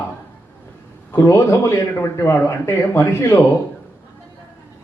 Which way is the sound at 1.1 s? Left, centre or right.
Left.